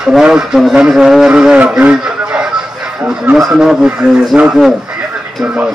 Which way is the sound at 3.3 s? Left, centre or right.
Centre.